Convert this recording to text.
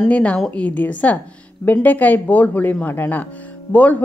ಬನ್ನಿ ನಾವು ಈ ದಿವಸ ಬೆಂಡೆಕಾಯಿ ಬೋಳ್ ಹುಳಿ ಮಾಡೋಣ. ಬೋಳ್.